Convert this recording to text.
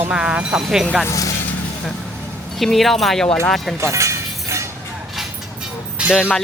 มาสำเพ็งกัน คลิปนี้เรามาเยาวราชกันก่อน เดินมา